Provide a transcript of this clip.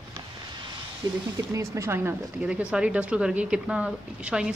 ये देखें कितनी इसमें शाइन आ जाती है। देखिए सारी डस्ट उतर गई, कितना शाइनी।